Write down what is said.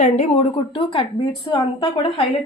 అండి. మూడు కుట్టు, కట్ బీడ్స్ అంతా కూడా హైలైట్.